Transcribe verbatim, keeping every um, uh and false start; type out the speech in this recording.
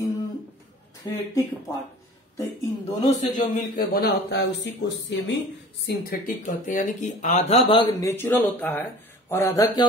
Synthetic part. तो इन दोनों से जो मिलकर बना होता है उसी को सेमी सिंथेटिक कहते हैं। यानी कि आधा भाग नेचुरल होता है और आधा क्या।